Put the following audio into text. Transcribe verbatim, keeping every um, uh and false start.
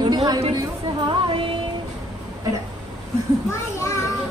Hi.